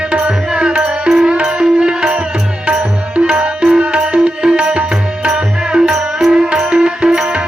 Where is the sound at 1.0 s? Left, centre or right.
Centre.